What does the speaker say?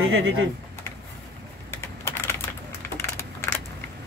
Dito, dito.